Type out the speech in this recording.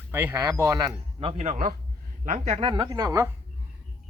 ไปหาบ่อนั่นเนาะพี่น้องเนาะหลังจากนั้นเนาะพี่น้องเนาะ